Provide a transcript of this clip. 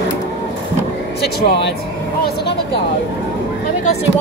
Six rides. Oh, it's another go. Let me go see.